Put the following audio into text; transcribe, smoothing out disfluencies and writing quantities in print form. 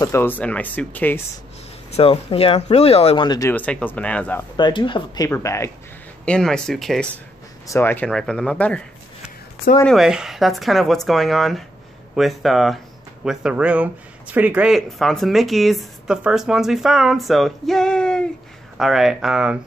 Put those in my suitcase. So yeah, really all I wanted to do was take those bananas out. But I do have a paper bag in my suitcase so I can ripen them up better. So anyway, that's kind of what's going on with the room. It's pretty great. Found some Mickeys, the first ones we found, so yay! All right,